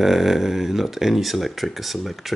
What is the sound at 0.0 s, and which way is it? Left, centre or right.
Speech, centre.